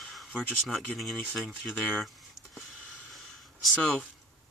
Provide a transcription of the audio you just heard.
We're just not getting anything through there. So,